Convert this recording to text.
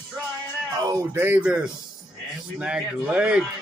Oh, Davis snagged the leg.